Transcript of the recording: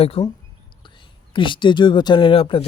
আলাইকুম, কৃষিতে জৈব চ্যানেলে আপনাদের।